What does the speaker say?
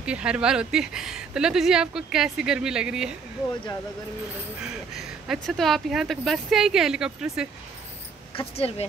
की हर बार होती है। तो लतू जी, आपको कैसी गर्मी लग रही है? बहुत ज़्यादा गर्मी लग रही है। अच्छा, तो आप यहाँ तक बस से आई क्या हेलीकॉप्टर से? खच्चर पे।